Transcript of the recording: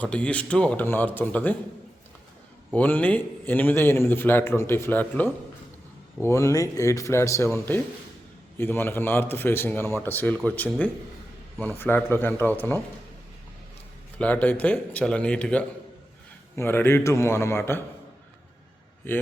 ఒకటి ఈస్ట్, ఒకటి నార్త్ ఉంటుంది. ఓన్లీ ఎనిమిదే ఎనిమిది ఫ్లాట్లు ఉంటాయి. ఫ్లాట్లు ఓన్లీ 8 ఫ్లాట్సే ఉంటాయి. ఇది మనకు నార్త్ ఫేసింగ్ అనమాట. సేల్కి వచ్చింది. మనం ఫ్లాట్లోకి ఎంటర్ అవుతున్నాం. ఫ్లాట్ అయితే చాలా నీట్గా ready to move అనమాట.